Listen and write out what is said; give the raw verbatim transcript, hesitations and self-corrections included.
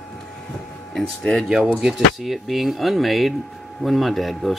Instead, y'all will get to see it being unmade when my dad goes.